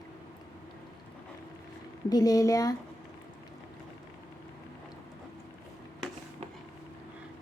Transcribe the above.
दिलेल्या.